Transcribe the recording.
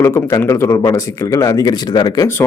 உங்களுக்கும் கண்கள் தொடர்பான சிக்கல்கள் அதிகரிச்சுட்டு தான் இருக்கு. ஸோ